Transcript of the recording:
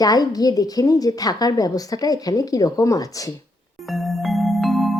যাই গিয়ে দেখে নিই যে থাকার ব্যবস্থাটা এখানে কীরকম আছে।